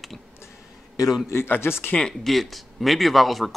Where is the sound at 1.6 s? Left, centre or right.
Left.